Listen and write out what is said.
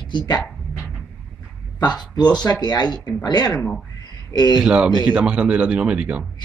Mezquita fastuosa que hay en Palermo. Es la mezquita más grande de Latinoamérica.